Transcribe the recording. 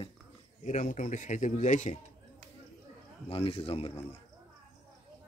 এরা মোটামুটি সাইজে গুজে আইসে ভাঙিছে জম্মের ভাঙা।